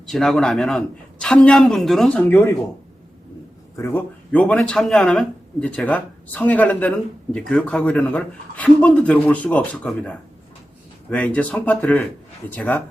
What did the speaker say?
지나고 나면은 참여한 분들은 3개월이고, 그리고 요번에 참여 안 하면 이제 제가 성에 관련되는 이제 교육하고 이러는 걸 한 번도 들어볼 수가 없을 겁니다. 왜 이제 성 파트를 제가